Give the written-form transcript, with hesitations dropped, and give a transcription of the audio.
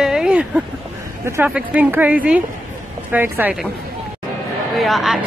The traffic's been crazy. It's very exciting. We are